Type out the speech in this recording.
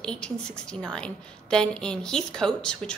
1869, then in Heathcote, which